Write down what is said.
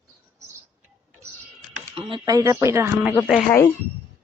আমি পাইরা পাইরা আমাকে দেখাই।